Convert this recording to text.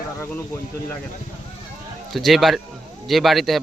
তারা কোনো বোন টোন লাগে না। তো যে বাড়িতে।